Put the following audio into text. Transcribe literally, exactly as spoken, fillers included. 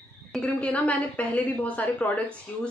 Pilgrim के ना मैंने पहले भी बहुत सारे प्रोडक्ट्स यूज़।